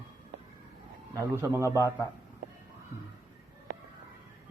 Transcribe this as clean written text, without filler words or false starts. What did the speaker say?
Lalo sa mga bata.